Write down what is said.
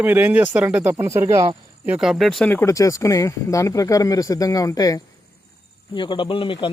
మీరు ఏం చేస్తారంటే తప్పనిసరిగా ఈ యొక్క అప్డేట్స్ అన్ని కూడా చేసుకుని దాని ప్రకారం మీరు సిద్ధంగా ఉంటే ఈ యొక్క డబ్బులను మీకు.